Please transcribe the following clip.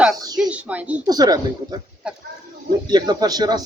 Так, більш-менш. Ну, посередненько, так? Так. Ну, як на перший раз.